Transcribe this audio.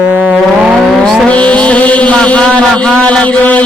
Om Shri Mahalakshmi.